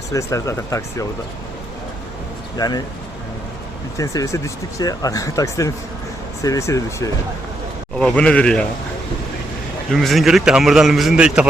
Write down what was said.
Mercedesler zaten taksi orada. Yani ülkenin seviyesi düştükçe taksilerin seviyesi de düşüyor yani. Baba bu nedir ya? Limuzin gördük de Hummer'dan limuzin de ilk defa.